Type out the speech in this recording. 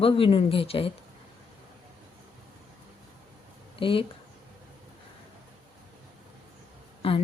विणून घ्यायचे आहेत. एक. आणि.